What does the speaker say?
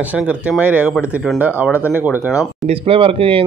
Connection കൃത്യമായി രേഖപ്പെടുത്തിയിട്ടുണ്ട്, അവിടെ തന്നെ കൊടുക്കണം. ഡിസ്പ്ലേ വർക്ക് ചെയ്യുന്ന.